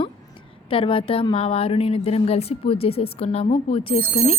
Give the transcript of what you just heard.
తర్వాత మా వారు నేను ఇద్దరం కలిసి పూజ చేసేసుకున్నాము. పూజ చేసుకొని.